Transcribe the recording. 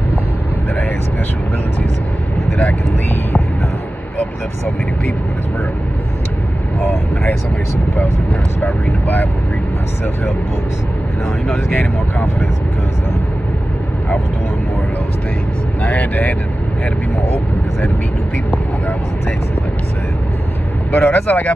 That I had special abilities and that I can lead and uplift so many people in this world. And I had so many superpowers in the world just by reading the Bible, reading my self-help books, and just gaining more confidence because I was doing more of those things. And I had to be more open because I had to meet new people when I was in Texas, like I said. But that's all I got.